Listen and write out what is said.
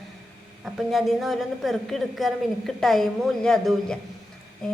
അപ്പം ഞാൻ അതിൽ നിന്ന് ഓരോന്ന് പെറുക്കി എടുക്കുക പറയുമ്പോൾ എനിക്ക് ടൈമും ഇല്ല, അതും ഇല്ല.